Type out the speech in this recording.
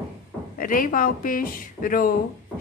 रे वाव पेश रो।